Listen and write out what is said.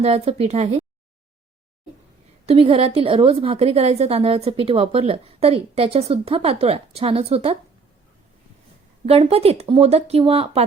तांदळाचं पीठ आहे. तुम्ही घरातील रोज भाकरी करायचं तांदळाचं पीठ वापरलं तरी त्याच्यासुद्धा पातोळ्या छानच होतात. गणपतीत मोदक किंवा.